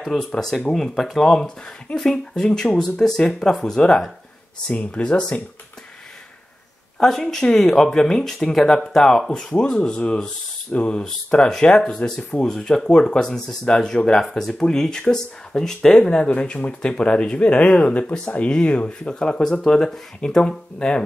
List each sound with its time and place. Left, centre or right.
0.0 s speech: centre
7.0 s speech: centre